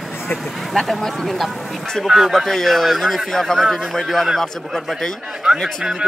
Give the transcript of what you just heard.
Ndaxte mooy suñu ndam. Merci beaucoup. Ba tey ñu ngi fi nga xamante ni mooy diwaanu marché Boucotte, ba tey nekk suñu.